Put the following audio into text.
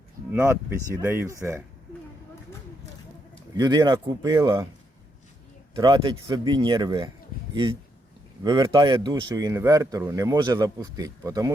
Надписи, да і все. Людина купила, тратить собі нерви і вивертає душу інвертору, не може запустити, тому